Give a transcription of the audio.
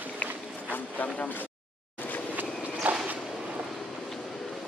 ចាំចាំចាំ។